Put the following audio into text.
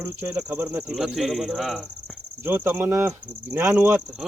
ખેડૂત છો એટલે ખબર નથી પડી, બરોબર? નથી, હા. જો તમને જ્ઞાન હોત.